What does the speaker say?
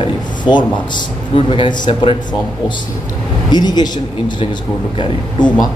Carry 4 marks. Fluid mechanics separate from OC. Irrigation engineering is going to carry 2 marks.